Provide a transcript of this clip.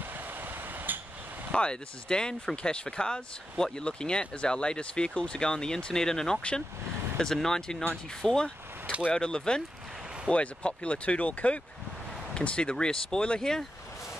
Hi, this is Dan from Cash for Cars. What you're looking at is our latest vehicle to go on the internet in an auction. It's a 1994 Toyota Levin, always a popular two-door coupe. You can see the rear spoiler here.